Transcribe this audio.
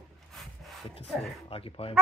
Get this little occupying.